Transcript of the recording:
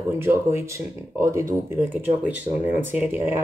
Con Djokovic ho dei dubbi perché Djokovic secondo me non si ritirerà.